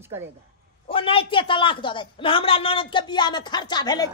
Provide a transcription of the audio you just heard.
करेगा। ओ नहीं ते तलाक दऽ दे। हमरा ननद के बियाह में खर्चा भेलै।